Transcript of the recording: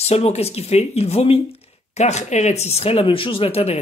Seulement, qu'est-ce qu'il fait? Il vomit. Car Eretz Israël, la même chose, la terre d'Eretz.